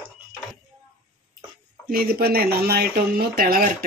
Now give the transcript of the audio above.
ഇനി ഇതിപ്പം നന്നായിട്ടൊന്ന് തിള വരട്ടെ.